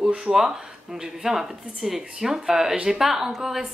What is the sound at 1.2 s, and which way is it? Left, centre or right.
Speech, centre.